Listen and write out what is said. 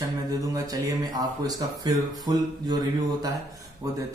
में दे दूंगा। चलिए मैं आपको इसका फुल जो रिव्यू होता है वो देता।